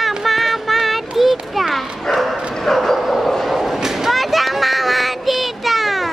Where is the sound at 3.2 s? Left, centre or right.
Centre.